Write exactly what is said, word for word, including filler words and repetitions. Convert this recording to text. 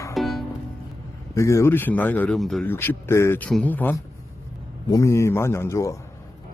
이게 어르신 나이가 여러분들 육십 대 중후반? 몸이 많이 안 좋아.